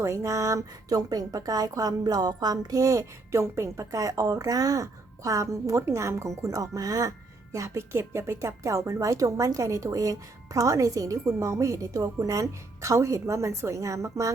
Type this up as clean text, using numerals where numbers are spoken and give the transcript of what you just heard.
วยงาม จงเปล่งประกายความหล่อความเท่ จงเปล่งประกายออร่า ความงดงามของคุณออกมา อย่าไปเก็บอย่าไปจับเจ่ามันไว้จงมั่นใจในตัวเอง เพราะในสิ่งที่คุณมองไม่เห็นในตัวคุณนั้น เขาเห็นว่ามันสวยงามมากๆ